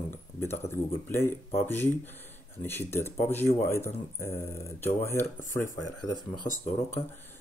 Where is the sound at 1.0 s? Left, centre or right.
Centre.